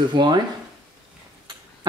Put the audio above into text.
Of wine.